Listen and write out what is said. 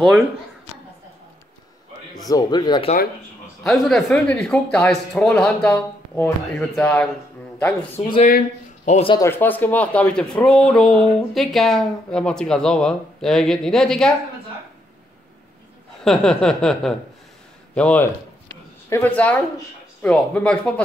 Wollen. So, Bild wieder klein. Also der Film, den ich gucke, der heißt Trollhunter. Und ich würde sagen, danke fürs Zusehen. Hoffe, es hat euch Spaß gemacht. Da habe ich den Frodo, Dicker. Der macht sich gerade sauber. Der geht nicht, ne, Dicker? Jawohl. Ich würde sagen, ja, bin mal gespannt, was